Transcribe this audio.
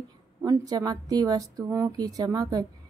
उन चमकती वस्तुओं की चमक।